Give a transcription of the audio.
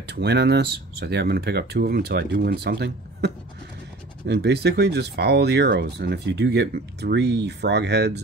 To win on this, so I think I'm going to pick up 2 of them until I do win something. And basically just follow the arrows. And if you do get 3 frog heads